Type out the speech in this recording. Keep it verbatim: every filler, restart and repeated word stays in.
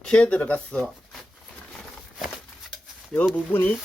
이렇게 들어갔어. 이 부분이.